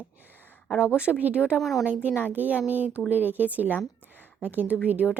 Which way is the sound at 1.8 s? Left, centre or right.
Right.